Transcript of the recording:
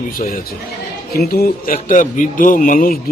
বিষয় আছে, কিন্তু একটা বৃদ্ধ মানুষ।